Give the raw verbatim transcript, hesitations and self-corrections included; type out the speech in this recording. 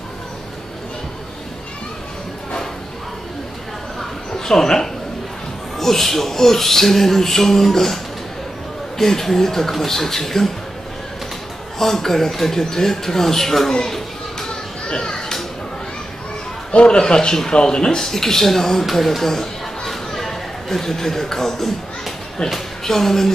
Sonra? O, o senenin sonunda genç milli takıma seçildim. Ankara P T T'ye transfer oldum. Evet. Orada kaç yıl kaldınız? İki sene Ankara'da P T T'de kaldım. Evet. Sonra